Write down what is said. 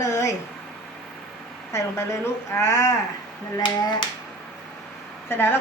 เลย ใส่ลงไปเลยลูก นั่นแหละ เสร็จแล้วเรา